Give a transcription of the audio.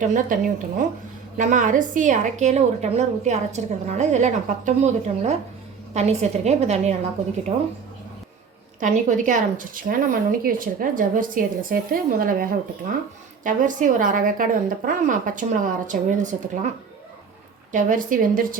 Tumbler தண்ணி ஊற்றணும். நம்ம அரிசி அரைக்கையில் ஒரு டம்ளர் ஊற்றி அரைச்சிருக்கிறதுனால இதில் நான் 19 டம்ளர் தண்ணி சேர்த்துருக்கேன். இப்போ தண்ணி நல்லா கொதிக்கட்டும். தண்ணி கொதிக்க ஆரம்பிச்சிருச்சுங்க. நம்ம நுணுக்கி வச்சுருக்க ஜவ்வரிசி அதில் சேர்த்து முதல்ல வேக விட்டுக்கலாம். ஜவ்வரிசி ஒரு அரை வேக்காடு வந்தப்புறம் நம்ம பச்சை மிளகா அரைச்ச விழுது சேர்த்துக்கலாம். ஜவ்வரிசி வெந்துருச்சு.